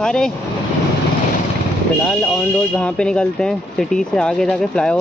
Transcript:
अरे फिलहाल on road वहाँ पे निकलते हैं, सिटी से आगे जाके फ्लाईओवर।